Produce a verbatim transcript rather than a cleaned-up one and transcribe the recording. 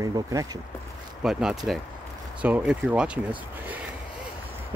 Rainbow Connection, but not today. So if you're watching this,